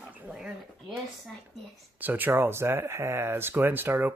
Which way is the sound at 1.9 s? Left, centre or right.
Right.